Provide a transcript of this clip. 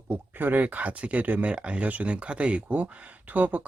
목표를 가지게 됨을 알려주는 카드이고, Two of